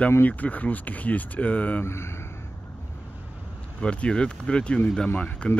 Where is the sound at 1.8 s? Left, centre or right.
Left.